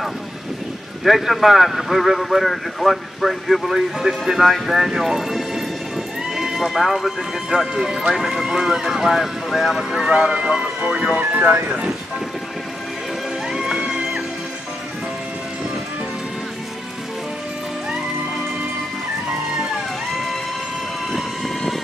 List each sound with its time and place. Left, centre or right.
1.0 s speech: centre
11.1 s speech: right
13.5 s music: centre
21.1 s vehicle: centre